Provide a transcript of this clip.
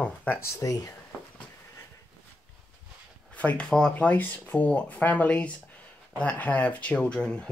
That's the fake fireplace for families that have children.